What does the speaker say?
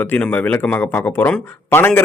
பற்றி நம்ம விளக்கமாக பார்க்க போகிறோம்.